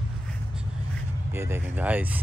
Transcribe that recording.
ये देखें गाइस।